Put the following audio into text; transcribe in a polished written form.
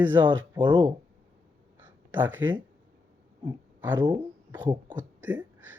যাওয়ার পরও তাকে আরও ভোগ করতে।